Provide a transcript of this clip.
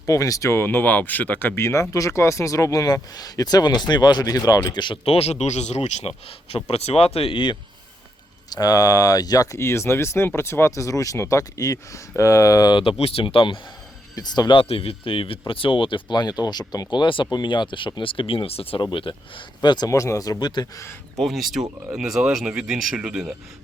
Повністю нова обшита кабіна, дуже класно зроблена. І це виносний важіль гідравліки, що теж дуже зручно, щоб працювати і як і з навісним працювати зручно, так і, допустим, там підставляти, відпрацьовувати в плані того, щоб там колеса поміняти, щоб не з кабіни все це робити. Тепер це можна зробити повністю незалежно від іншої людини.